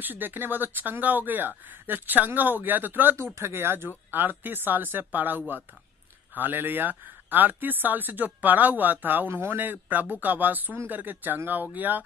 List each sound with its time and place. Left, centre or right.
0.0 s speech: right